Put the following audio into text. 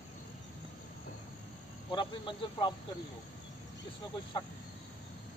और अपनी मंजिल प्राप्त करी लो, इसमें कोई शक नहीं।